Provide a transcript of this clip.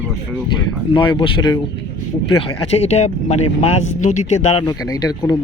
বছরের উপরে হয়। 9 বছরের উপরে হয়। আচ্ছা, এটা মানে মাঝ নদীতে দাঁড়ানো কেন? এটার কোনো